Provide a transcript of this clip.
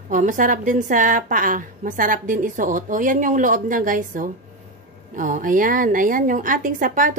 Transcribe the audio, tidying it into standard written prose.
Oh, masarap din sa paa. Masarap din isuot. Oh, yan yung loob niya, guys, oh. Oh, ayan. Ayan yung ating sapatos.